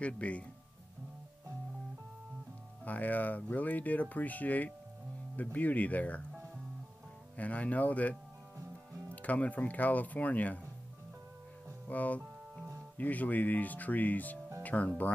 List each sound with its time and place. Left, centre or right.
0.0 s speech: centre
2.8 s speech: left
7.3 s speech: left
11.9 s speech: left
14.6 s music: left